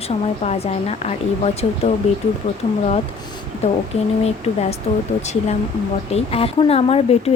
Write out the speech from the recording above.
সময় পাওয়া যায় না। আর এই বছর তো বেটুর প্রথম রথ, তো ওকে নিয়েও একটু ব্যস্ত তো ছিলাম বটেই। এখন আমার বেটু।